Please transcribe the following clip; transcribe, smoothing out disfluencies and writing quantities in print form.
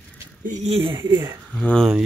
Yeah.